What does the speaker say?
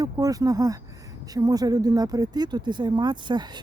Кожного, що може людина прийти тут і займатися.